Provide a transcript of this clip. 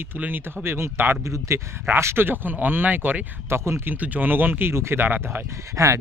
তুলে নিতে হবে এবং তার বিরুদ্ধে রাষ্ট্র যখন অন্যায় করে তখন কিন্তু জনগণকেই রুখে দাঁড়াতে হয়। হ্যাঁ।